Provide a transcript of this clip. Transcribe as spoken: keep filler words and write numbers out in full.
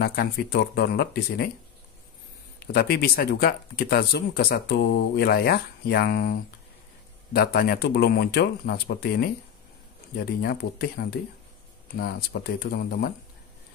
Menggunakan fitur download di sini. Tetapi bisa juga kita zoom ke satu wilayah yang datanya tuh belum muncul. Nah, seperti ini. Jadinya putih nanti. Nah, seperti itu teman-teman.